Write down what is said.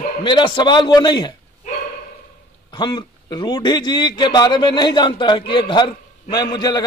मेरा सवाल वो नहीं है। हम रूढ़ी जी के बारे में नहीं जानता है कि ये घर में मुझे लगा।